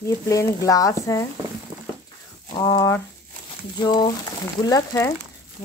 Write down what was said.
ये plane glass है और जो गुल्लक है।